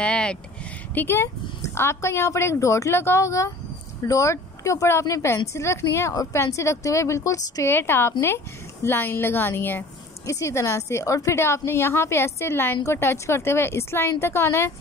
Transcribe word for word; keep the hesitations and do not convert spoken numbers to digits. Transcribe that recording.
ठीक है, आपका यहाँ पर एक डॉट लगा होगा, डॉट के ऊपर आपने पेंसिल रखनी है और पेंसिल रखते हुए बिल्कुल स्ट्रेट आपने लाइन लगानी है इसी तरह से। और फिर आपने यहाँ पे ऐसे लाइन को टच करते हुए इस लाइन तक आना है।